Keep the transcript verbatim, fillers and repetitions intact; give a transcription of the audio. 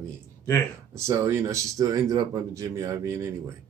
Damn. So, you know, she still ended up under Jimmy Iovine anyway.